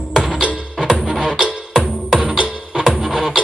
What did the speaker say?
(no speech)